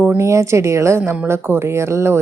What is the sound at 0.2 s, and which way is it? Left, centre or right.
Speech, right.